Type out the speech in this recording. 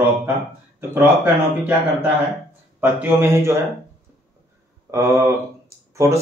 Crop का। तो crop canopy क्या करता है, पत्तियों में ही जो है फोटो।